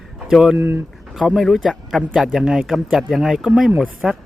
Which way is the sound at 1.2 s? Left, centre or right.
Centre.